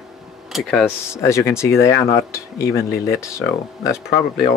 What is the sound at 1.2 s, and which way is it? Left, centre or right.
Speech, centre.